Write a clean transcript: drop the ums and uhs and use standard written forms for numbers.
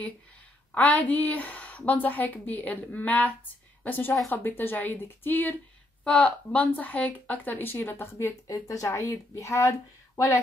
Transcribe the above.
عادي بنصحك بال matte، بس مش راح يخبي التجاعيد كتير، فبنصحك أكتر إشي لتخبية التجاعيد بهاد. ولكن.